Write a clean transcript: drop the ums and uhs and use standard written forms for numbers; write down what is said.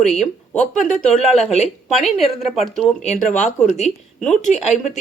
புரியும் ஒப்பந்த தொழிலாளர்களை பணி நிரந்தரப்படுத்துவோம் என்ற வாக்குறுதி 150.